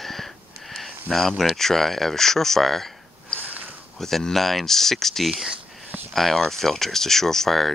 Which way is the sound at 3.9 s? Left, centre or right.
Centre.